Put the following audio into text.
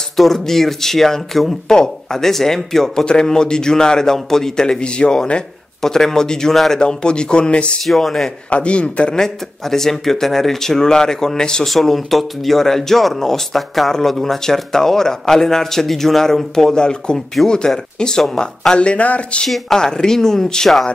stordirci anche un po'. Ad esempio, potremmo digiunare da un po' di televisione, potremmo digiunare da un po' di connessione ad internet, ad esempio tenere il cellulare connesso solo un tot di ore al giorno o staccarlo ad una certa ora, allenarci a digiunare un po' dal computer, insomma allenarci a rinunciare.